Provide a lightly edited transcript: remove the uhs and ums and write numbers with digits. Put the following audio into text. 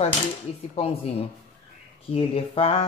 Fazer esse pãozinho, que ele é fácil.